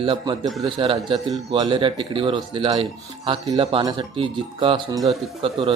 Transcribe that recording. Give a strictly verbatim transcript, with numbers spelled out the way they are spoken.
किल्ला मध्य प्रदेश या राज्यातील ग्वाल्हेर या टेकडीवर वसलेला आहे. हा किल्ला पाहण्यासाठी जितका सुंदर तितका तो.